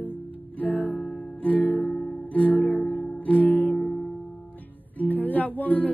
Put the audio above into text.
Go to Notre Dame. 'Cause I wanna.